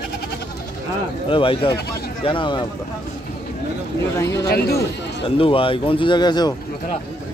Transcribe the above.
अरे भाई साहब, क्या नाम है आपका? चंदू। चंदू भाई, कौन सी जगह से हो? मथुरा।